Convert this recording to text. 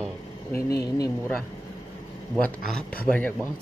Ini murah. Buat apa banyak banget?